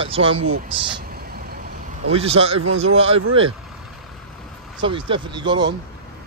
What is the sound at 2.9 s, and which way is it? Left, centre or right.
Speech, right.